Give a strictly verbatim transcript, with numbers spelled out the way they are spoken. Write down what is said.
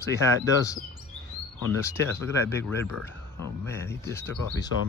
See how it does on this test. Look at that big red bird. Oh man, he just took off. He saw me.